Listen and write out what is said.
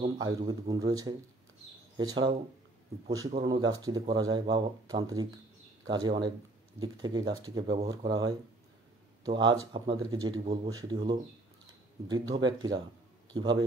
আয়ুর্বেদ গুণ রয়েছে। এছাড়াও বশীকরণও গাছটিতে করা যায় বা তান্ত্রিক কাজে অনেক দিক থেকে গাছটিকে ব্যবহার করা হয়। তো আজ আপনাদেরকে যেটি বলবো সেটি হলো বৃদ্ধ ব্যক্তিরা কিভাবে।